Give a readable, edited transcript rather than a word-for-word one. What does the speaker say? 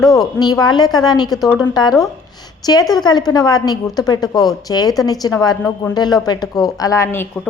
నీ వాళ్లే కదా నీకు తోడుంటారు. చేతులు కలిపిన వారిని గుర్తుపెట్టుకో, చేయూతనిచ్చిన వారిని గుండెల్లో పెట్టుకో. అలా నీ కుటుంబ.